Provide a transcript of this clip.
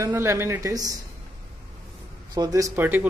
Internal amenities for this particular.